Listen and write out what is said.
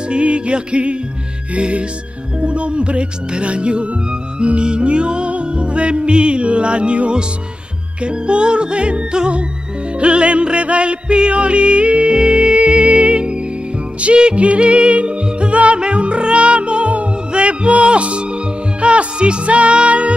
Sigue aquí, es un hombre extraño, niño de 1000 años, que por dentro le enreda el piolín. Chiquilín, dame un ramo de voz, así sale.